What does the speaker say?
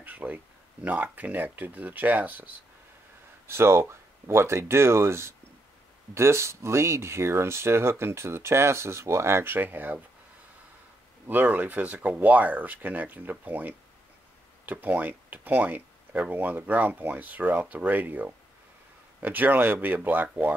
Actually not connected to the chassis. So what they do is this lead here, instead of hooking to the chassis, will actually have literally physical wires connecting to point to point to point, every one of the ground points throughout the radio. And generally it'll be a black wire.